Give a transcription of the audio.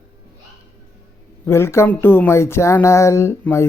Welcome to my channel, my.